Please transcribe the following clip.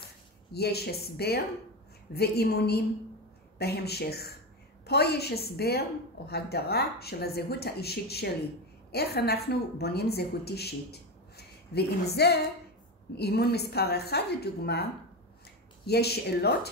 יש הסבר ואימונים בהמשך. פה יש הסבר או הגדרה של הזהות האישית שלי, איך אנחנו בונים זהות אישית. ועם זה, אימון מספר 1 לדוגמה, יש שאלות.